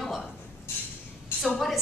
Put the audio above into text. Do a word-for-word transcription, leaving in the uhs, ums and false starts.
So what it